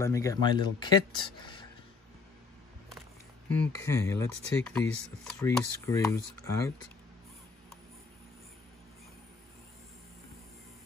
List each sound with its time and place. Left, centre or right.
0.0 s speech: centre
3.4 s speech: centre